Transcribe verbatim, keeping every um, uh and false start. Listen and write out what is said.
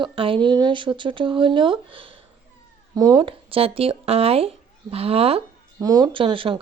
আয় নির্ণয়ের সূত্রটা হলো মোট জাতীয় আয় ভাগ মোট জনসংখ্যা।